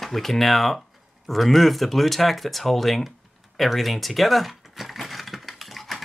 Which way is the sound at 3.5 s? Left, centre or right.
Centre.